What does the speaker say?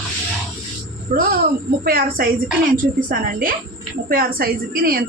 ఇప్పుడు 36 సైజుకి నేను చూపిస్తానండి. 36 సైజుకి నేను.